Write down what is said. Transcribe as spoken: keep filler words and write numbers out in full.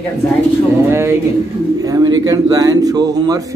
American giant show Homer.